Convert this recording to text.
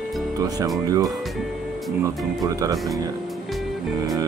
তো শ্যামলীও নতুন করে তারা ভেঙে।